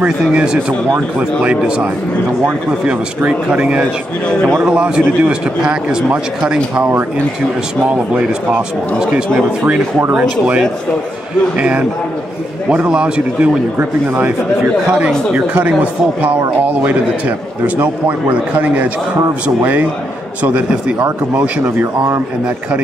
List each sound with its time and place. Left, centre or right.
0.2 s a man's voice: centre
2.9 s a man's voice: centre
4.3 s speech: centre
4.6 s a man's voice: centre; by 7.1 s right
10.1 s a man's voice: centre
13.7 s a man's voice: right
18.5 s a man's voice: centre
21.6 s speech: right